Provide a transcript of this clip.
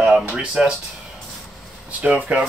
Recessed stove cover.